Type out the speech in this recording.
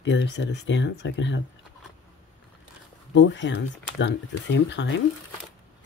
The other set of stands so I can have both hands done at the same time.